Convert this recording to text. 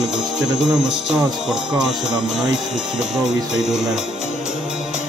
Tere tulemast taas kord kaasa elama Niceluxile proovisõidule!